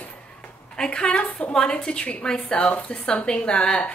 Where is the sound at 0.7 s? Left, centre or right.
Centre.